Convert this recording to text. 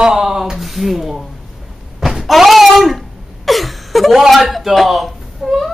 Oh! What the?